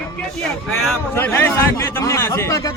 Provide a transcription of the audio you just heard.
સાહેબ, મેં તમને છે.